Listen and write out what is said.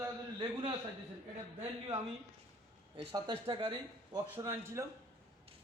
লেগুনা চাইতেছেন, এটা brand new. আমি এই 27টা গাড়ি অকশন আনছিলাম।